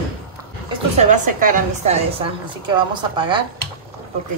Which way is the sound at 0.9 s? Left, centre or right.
Right.